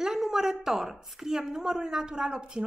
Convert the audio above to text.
La numărător scriem numărul natural obținut.